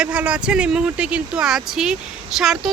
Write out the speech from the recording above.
ভালো আছেন। এই মুহূর্তে কিন্তু আছি সার্থ।